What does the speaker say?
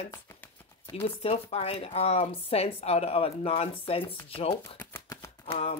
You would still find sense out of a nonsense joke.